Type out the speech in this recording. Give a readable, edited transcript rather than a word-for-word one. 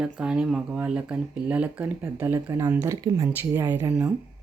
కానీ మగవాళ్ళకి కానీ పిల్లలకు కానీ పెద్దలకు కానీ అందరికీ మంచిది ఐరన్.